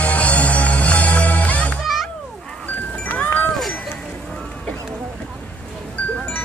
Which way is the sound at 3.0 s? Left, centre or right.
Left.